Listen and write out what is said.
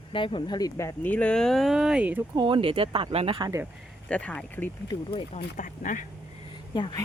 ได้ผลผลิตแบบนี้เลย ทุกคนเดี๋ยวจะตัดแล้วนะคะ เดี๋ยวจะถ่ายคลิปให้ดูด้วยตอนตัดนะ อยากให้